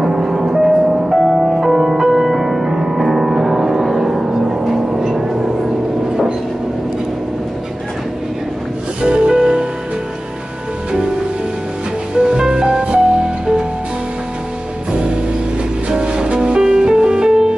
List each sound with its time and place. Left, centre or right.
0.0 s music: centre
9.0 s music: right
12.2 s music: centre
14.9 s music: right